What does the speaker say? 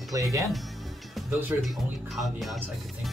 Play again. Those are the only caveats I could think.